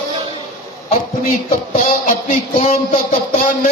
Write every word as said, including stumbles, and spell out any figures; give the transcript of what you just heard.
अपनी कप्तान, अपनी कौम का कप्तान।